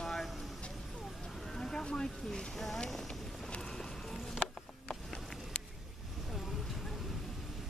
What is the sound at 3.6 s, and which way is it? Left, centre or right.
Music, centre.